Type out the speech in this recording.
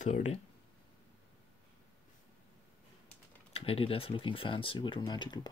30. Lady Death looking fancy with her magical.